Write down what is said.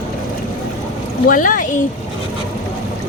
Wala eh.